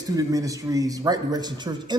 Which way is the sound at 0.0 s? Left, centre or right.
Centre.